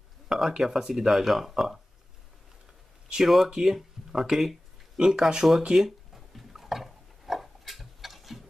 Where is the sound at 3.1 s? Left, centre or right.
Centre.